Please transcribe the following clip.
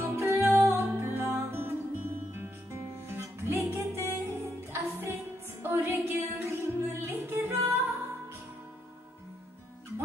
Og blå og blank. Blikket ditt er fritt og ryggen like rak.